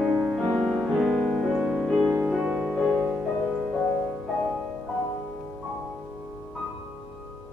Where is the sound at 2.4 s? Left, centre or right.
Right.